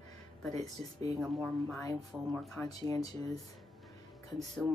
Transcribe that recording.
But it's just being a more mindful, more conscientious consumer.